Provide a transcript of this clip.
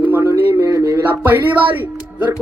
म्हणून मेळ मेविला पहिली बारी जर.